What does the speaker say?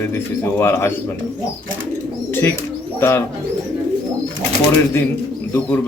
দিছি যে ও আর আসবে না। ঠিক তার পরের দিন দুপুর।